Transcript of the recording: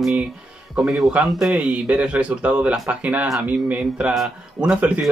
Con mi dibujante y ver el resultado de las páginas, a mí me entra una felicidad.